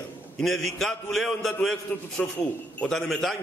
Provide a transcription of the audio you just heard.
Είναι δικά του λέοντα του έκτου του ψοφού. Όταν.